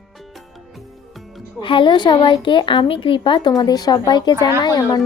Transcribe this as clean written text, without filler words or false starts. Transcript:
Hello সবাইকে, আমি কৃপা, তোমাদের সবাইকে জানাই আমার।